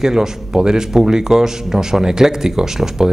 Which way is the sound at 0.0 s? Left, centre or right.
Centre.